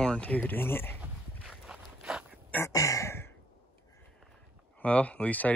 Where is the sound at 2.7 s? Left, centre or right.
Left.